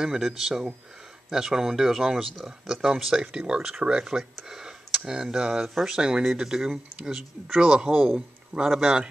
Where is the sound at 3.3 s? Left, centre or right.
Right.